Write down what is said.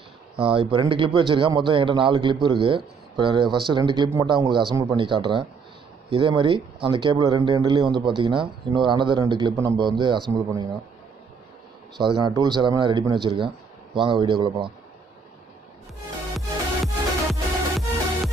இப்போ 2 கிளிப்பு வச்சுருக்கேன். மொத்தம் என்கிட்ட 4 கிளிப்பு இருக்குது. இப்போ ஃபஸ்ட்டு 2 கிளிப் மட்டும் உங்களுக்கு அசம்பிள் பண்ணி காட்டுறேன். இதே மாதிரி அந்த கேபிள் 2 எண்டுலேயும் வந்து பார்த்திங்கன்னா இன்னொரு அனதர் 2 கிளிப்பு நம்ம வந்து அசம்பிள் பண்ணிக்கணும். ஸோ அதுக்கான டூல்ஸ் எல்லாமே நான் ரெடி பண்ணி வச்சுருக்கேன். வாங்க வீடியோக்குள்ளே போகலாம்.